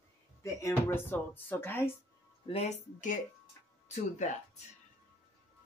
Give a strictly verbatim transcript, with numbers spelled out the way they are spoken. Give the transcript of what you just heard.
the end result. So guys, let's get to that.